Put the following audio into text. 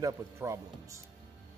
Up with problems.